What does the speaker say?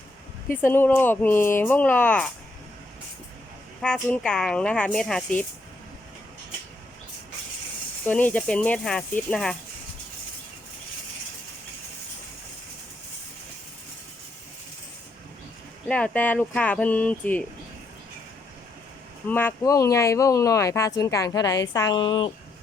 พิษณุโลกมีวงล้อ ผ่าศูนย์กลางนะคะ เมตร 50 ตัวนี้จะเป็นเมตร 50นะคะ แล้วแต่ลูกค้าเพิ่นจิ มักวงใหญ่วงน้อยผ่าศูนย์กลางเท่าใดสั่ง